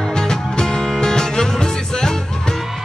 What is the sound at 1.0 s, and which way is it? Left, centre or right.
Music, centre.